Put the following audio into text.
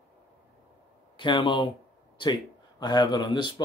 Camo tape. I have it on this